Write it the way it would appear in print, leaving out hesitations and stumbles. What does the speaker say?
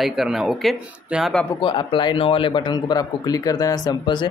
करना है। ओके, तो यहाँ पे आपको अप्लाई now वाले बटन के ऊपर आपको क्लिक कर देना है सिंपल से।